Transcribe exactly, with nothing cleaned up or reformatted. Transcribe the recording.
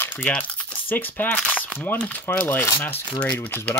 We got six packs, one Twilight Masquerade, which is what